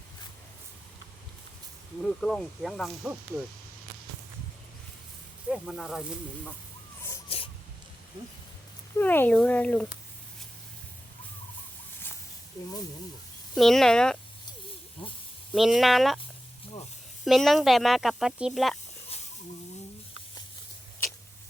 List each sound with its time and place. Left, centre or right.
2.0 s speech: centre
5.5 s speech: centre
7.3 s a sound: left
9.0 s speech: centre
13.6 s speech: centre
15.0 s speech: left
15.5 s speech: centre
17.2 s speech: centre